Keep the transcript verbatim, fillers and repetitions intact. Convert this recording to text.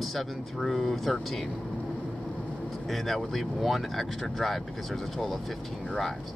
seven through thirteen. And that would leave one extra drive because there's a total of fifteen drives.